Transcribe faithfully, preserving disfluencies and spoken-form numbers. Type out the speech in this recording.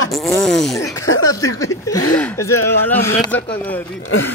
Cálmate, güey. Se me va la fuerza cuando me río.